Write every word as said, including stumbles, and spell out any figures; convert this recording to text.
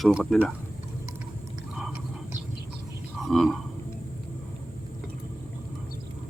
Sukat nila. Hmm.